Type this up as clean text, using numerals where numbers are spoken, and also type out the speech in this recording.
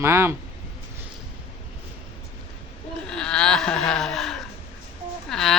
মাম। আহা।